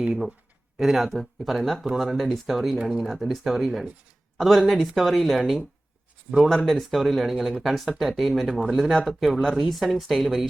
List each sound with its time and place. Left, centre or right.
0.1 s speech: centre
8.6 s speech: right
9.0 s speech: centre